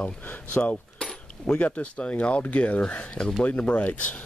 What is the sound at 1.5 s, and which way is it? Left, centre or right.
Speech, left.